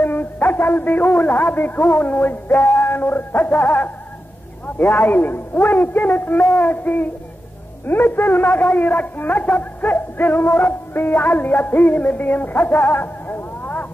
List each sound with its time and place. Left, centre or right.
0.0 s a man's voice: left
2.7 s music: left
3.5 s a man's voice: left